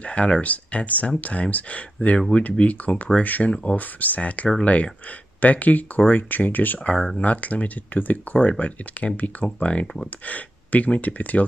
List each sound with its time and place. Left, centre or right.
0.0 s speech: left